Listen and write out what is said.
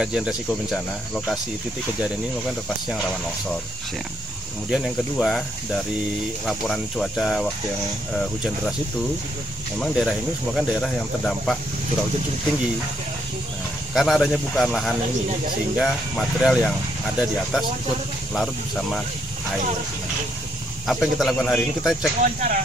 Kajian resiko bencana, lokasi titik kejadian ini merupakan lokasi yang rawan longsor. Siap. Kemudian yang kedua, dari laporan cuaca waktu yang hujan deras itu, memang daerah ini merupakan daerah yang terdampak curah hujan cukup tinggi. Nah, karena adanya bukaan lahan ini, sehingga material yang ada di atas ikut larut bersama air. Nah, apa yang kita lakukan hari ini, kita cek.